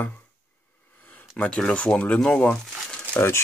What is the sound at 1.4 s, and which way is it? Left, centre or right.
Speech, centre.